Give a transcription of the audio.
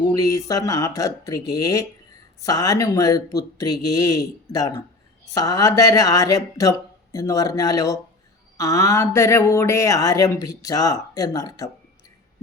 ധൂളീസനാഥത്രികേ സാനുപുത്രികേ. ഇതാണ് സാദരാരബ്ധം എന്ന് പറഞ്ഞാലോ ആദരവോടെ ആരംഭിച്ച എന്നർത്ഥം.